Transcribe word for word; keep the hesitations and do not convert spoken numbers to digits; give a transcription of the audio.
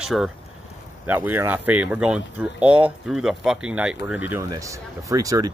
Sure that we are not fading. We're going through all through the fucking night. We're gonna be doing this. The freak's already